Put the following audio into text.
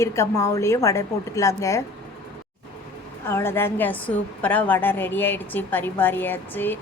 இருக்க மாவுலேயே வடை போட்டுக்கலாங்க. அவ்வளோதாங்க, சூப்பராக வடை ரெடி ஆகிடுச்சு, பரிமாறியாச்சு.